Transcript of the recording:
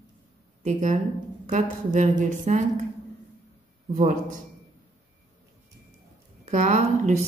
Égal 4,5 volts. Car le